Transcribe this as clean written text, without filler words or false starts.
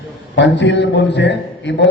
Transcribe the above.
પંચશીલ બોલશે એ.